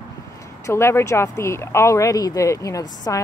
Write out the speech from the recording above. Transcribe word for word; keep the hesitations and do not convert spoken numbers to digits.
To leverage off the already the, you know, the silence.